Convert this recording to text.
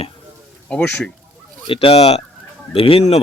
অবশ্যই। এটা বিভিন্ন।